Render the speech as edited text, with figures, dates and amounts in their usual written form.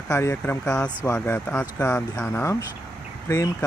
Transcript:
कार्यक्रम का स्वागत। आज का ध्यानांश प्रेम का।